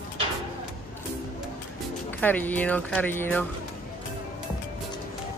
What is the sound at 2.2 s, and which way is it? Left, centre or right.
Speech, centre.